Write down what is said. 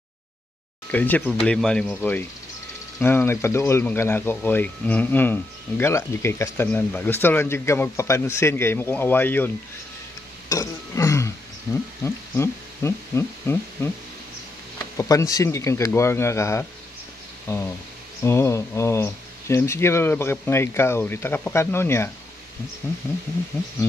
Kaya siya problema nimo, Koy. Nga nagpaduol man ka nako, Koy. Gala di kay kastanan ba. Gusto lang jud ka magpapansin kay imo kong awayon. Papansin kay kang kagwanga ka ha. Oh. Oh. Siya sige ra ba kay pangay ka oh. Di ta ka pakanon niya.